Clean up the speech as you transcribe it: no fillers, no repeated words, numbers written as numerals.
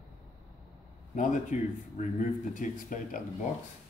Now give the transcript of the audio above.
Now that you've removed the TXPlate out of the box,